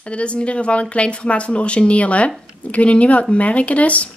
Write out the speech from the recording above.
Maar dit is in ieder geval een klein formaat van de originele. Ik weet nu niet welk merk het is.